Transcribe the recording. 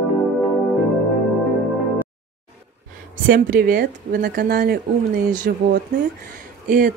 Всем привет! Вы на канале Умные животные. И